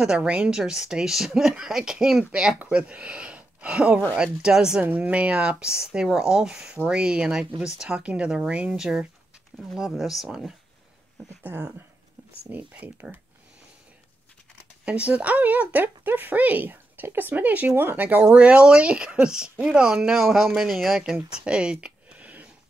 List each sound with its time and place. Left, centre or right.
0.0 s speech: centre
4.8 s speech: right
9.8 s speech: centre
12.4 s speech: right
14.9 s speech: right